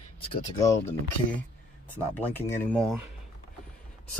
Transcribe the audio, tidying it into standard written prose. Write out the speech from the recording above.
It's good to go. The new key. It's not blinking anymore.